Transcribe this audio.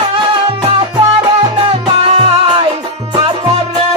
না পরনে নাই কাপড়।